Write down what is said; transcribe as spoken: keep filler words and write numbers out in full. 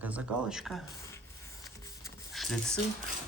Закалочка, шліци.